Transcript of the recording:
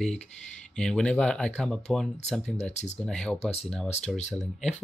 Big. And whenever I come upon something that is going to help us in our storytelling effort,